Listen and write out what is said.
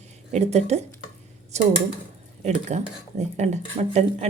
എടുത്തിട്ട് ചോറും എടുക്കാം. അതെ, കണ്ട മട്ടൻ.